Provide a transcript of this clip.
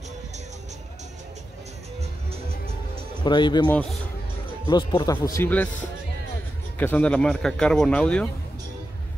Por ahí vemos los portafusibles que son de la marca Carbon Audio.